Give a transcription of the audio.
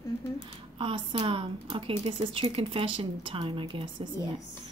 Mm-hmm. Awesome. Okay, this is true confession time, I guess, isn't it? Yes.